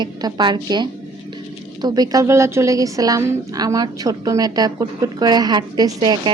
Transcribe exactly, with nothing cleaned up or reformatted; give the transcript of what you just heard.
একটা পার্কে। তো বিকালবেলা চলে গেছিলাম। আমার ছোট্ট মেয়েটা কুটকুট করে হাঁটতেছে একা।